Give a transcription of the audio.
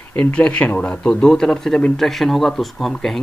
Interaction हो रहा है। तो दो तरफ से जब इंटरेक्शन होगा तो उसको हम कहेंगे।